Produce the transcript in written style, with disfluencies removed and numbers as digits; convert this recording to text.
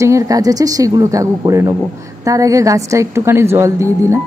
এর কাজ আছে সেগুলোকে আগু করে নেবো। তার আগে গাছটা একটুখানি জল দিয়ে দিলাম।